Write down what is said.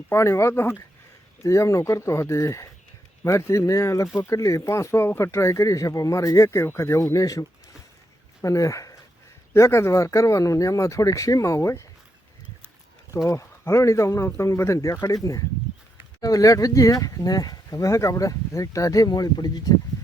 પાણી વાળતો હતો તે એમનો કરતો હતી. મારથી મેં લગભગ કેટલી 500 વખત ટ્રાય કરી છે, પણ મારે એક વખત એવું નહીં શું. અને એક જ વાર કરવાનું ને એમાં થોડીક સીમા હોય. તો હલણી તો હમણાં તમને બધાને દેખાડી જ ને. હવે લેટ વધી છે ને હવે હે કે આપણે જરીક ટાઢી મોડી પડી ગઈ છે.